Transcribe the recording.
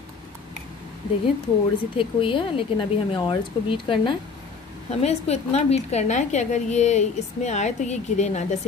देखिए थोड़ी सी थिक हुई है, लेकिन अभी हमें और इसको बीट करना है। हमें इसको इतना बीट करना है कि अगर ये इसमें आए तो ये गिरे ना, जैसे।